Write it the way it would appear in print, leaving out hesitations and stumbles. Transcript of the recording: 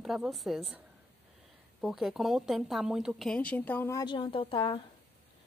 Pra vocês. Porque como o tempo tá muito quente, então não adianta eu tá.